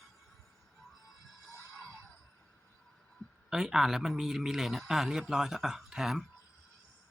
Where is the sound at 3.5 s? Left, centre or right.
Centre.